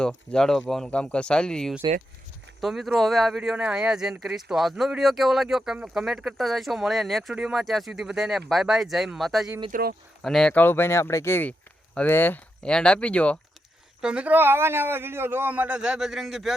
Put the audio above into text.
ઝાડવા પાવાનું કામકાજ ચાલી રહ્યું છે. તો મિત્રો, હવે આ વિડીયોને અહીંયા જ એન્ડ કરીશ. તો આજનો વિડીયો કેવો લાગ્યો કમેન્ટ કરતા જઈશો. મળીએ નેક્સ્ટ વિડીયોમાં, ત્યાં સુધી બધાને બાય બાય, જય માતાજી મિત્રો. અને કાળુભાઈને આપણે કેવી હવે એન્ડ આપી દો. તો મિત્રો, આવા ને આવા વિડીયો જોવા માટે જય બજરંગી.